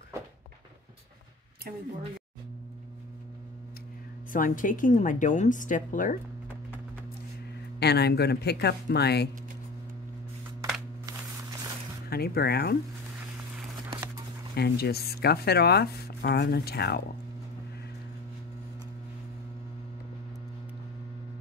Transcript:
Can we borrow your... So I'm taking my dome stippler and I'm going to pick up my honey brown and just scuff it off on a towel.